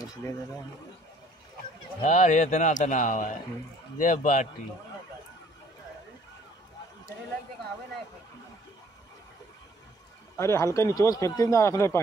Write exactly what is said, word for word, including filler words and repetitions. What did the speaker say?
झाड़ इतना इतना हवा जे बाटी। अरे हल्का नीचे से फेंकती ना अपने पानी।